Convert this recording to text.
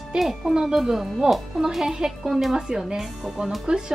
で、この部分をこの辺へっこんでますよね。ここのクッショ